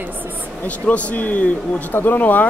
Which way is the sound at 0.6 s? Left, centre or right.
Left.